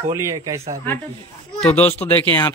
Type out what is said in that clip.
खोलिए कैसा है देखिए। तो दोस्तों देखिए यहाँ।